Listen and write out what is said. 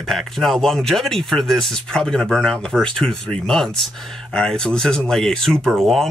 Package. Now, longevity for this is probably going to burn out in the first 2 to 3 months. All right, so this isn't like a super long